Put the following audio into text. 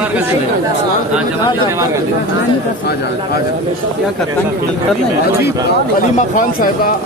Aleema Khan Sahiba.